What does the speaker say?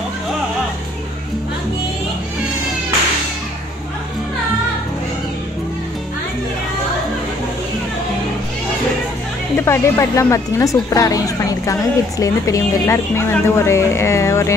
இந்த பர்த்டே பார்ட்டிலாம் பார்த்தீங்கன்னா சூப்பராக அரேஞ்ச் பண்ணியிருக்காங்க. கிட்ஸ்லேருந்து பெரியவங்க எல்லாருக்குமே வந்து ஒரு ஒரு